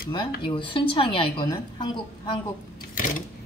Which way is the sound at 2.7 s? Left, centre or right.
Left.